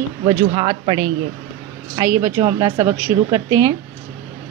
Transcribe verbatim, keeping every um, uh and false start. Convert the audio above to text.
वजूहात पढ़ेंगे। आइए बच्चों, हम अपना सबक शुरू करते हैं।